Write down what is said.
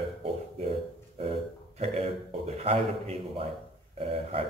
of the hydrocaelumite.